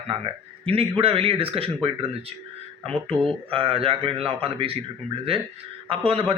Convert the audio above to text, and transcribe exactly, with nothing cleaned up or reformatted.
காட்டினாங்க. இன்றைக்கி கூட வெளியே டிஸ்கஷன் போயிட்டு இருந்துச்சு. முத்து, ஜாக்லின் எல்லாம் உட்காந்து பேசிகிட்டு இருக்கும் பொழுது அப்போ வந்து.